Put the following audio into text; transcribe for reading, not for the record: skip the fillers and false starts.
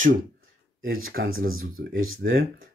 2. H cancels with h there.